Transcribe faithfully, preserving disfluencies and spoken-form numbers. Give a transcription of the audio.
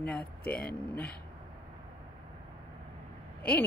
Nothing. Anyway.